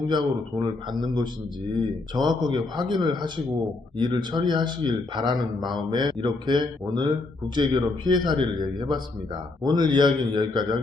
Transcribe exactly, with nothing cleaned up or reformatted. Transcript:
통장으로 돈을 받는 것인지 정확하게 확인을 하시고 일을 처리하시길 바라는 마음에 이렇게 오늘 국제결혼 피해 사례를 얘기해봤습니다. 오늘 이야기는 여기까지.